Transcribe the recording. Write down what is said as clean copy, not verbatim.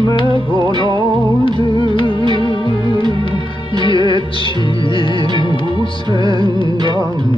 메고 놀던 옛 친구 생각.